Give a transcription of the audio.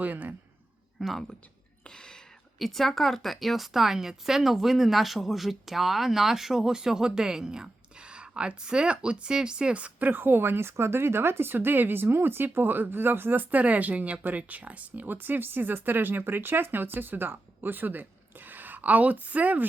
Новини, мабуть. І ця карта, і остання — це новини нашого життя, нашого сьогодення. А це оці всі приховані складові. Давайте сюди я візьму ці застереження передчасні. Оці всі застереження передчасні, оце сюди, ось сюди. А оце вже.